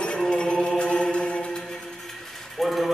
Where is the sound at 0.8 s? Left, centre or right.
Left.